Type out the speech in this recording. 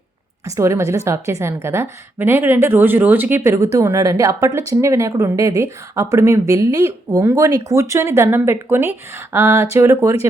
Story మధ్యలో stop చేశాను కదా. వినాయకుడు అంటే రోజు రోజుకి పెరుగుతూ ఉన్నాడండి. అప్పట్లో చిన్న వినాయకుడు ఉండేది. అప్పుడు మేము వెళ్ళి ఒంగోని కూర్చొని దండం పెట్టుకొని చెవిలో కోరిక.